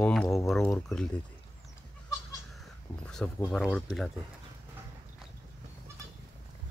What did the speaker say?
ओम भाऊ बरोबर कर देते, सबको बराबर पिलाते.